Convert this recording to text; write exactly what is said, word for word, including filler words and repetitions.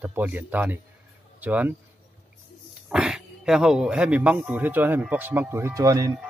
Te pawh lian ta a ni. Chuan heng ho hemi hmang tur hi chuan, hemi box hmang tur hi chuanin.